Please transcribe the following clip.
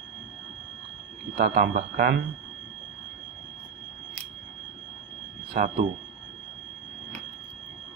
Kita tambahkan 1.